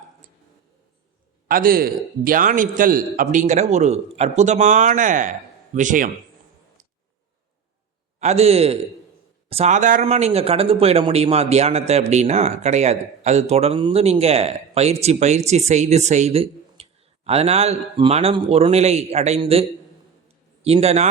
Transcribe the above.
அது தியானித்தல் அப்படிங்கிற ஒரு அற்புதமான விஷயம். அது சாதாரணமாக நீங்கள் கடந்து போயிட முடியுமா தியானத்தை அப்படின்னா கிடையாது. அது தொடர்ந்து நீங்கள் பயிற்சி பயிற்சி செய்து செய்து அதனால் மனம் ஒருநிலை அடைந்து இந்த.